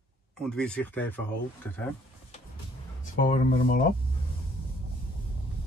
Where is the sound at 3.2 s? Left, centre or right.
Left.